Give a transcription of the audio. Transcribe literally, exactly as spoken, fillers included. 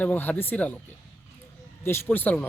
এবং হাদিসের আলোকে দেশ পরিচালনা।